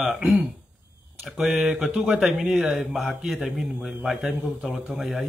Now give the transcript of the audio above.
Ko e tuʻu ko ē taimi ni, e mahaki he taimi ni mo e vahaʻa taimi ko ē ʻoku tau lolotonga ʻi ai.